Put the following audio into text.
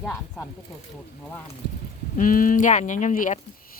ย่านสั่นไปโถดๆ เมื่อวานนี่ ย่านหยังยำเดียด